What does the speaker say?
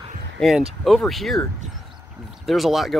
And over here, there's a lot going